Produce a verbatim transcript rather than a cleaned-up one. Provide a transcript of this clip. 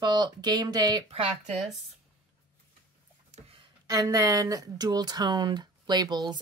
Game day, practice, and then dual toned labels.